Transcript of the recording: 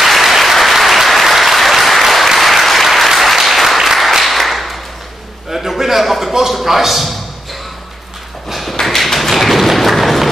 The winner of the poster prize.